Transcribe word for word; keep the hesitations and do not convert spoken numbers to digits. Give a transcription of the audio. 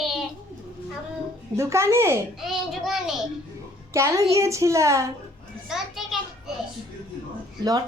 দোকানে? দোকানে। কেন গিয়েছিলা? লটে কাটতে। লট।